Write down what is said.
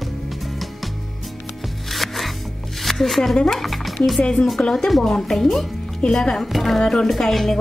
చూసారు కదా, ఈ సైజు ముక్కలు అయితే బాగుంటాయి. ఇలాగ రెండు కాయల్ని.